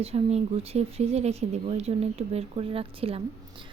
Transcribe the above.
আমি গুছিয়ে ফ্রিজে রেখে দেবো, এই জন্য একটু বের করে রাখছিলাম।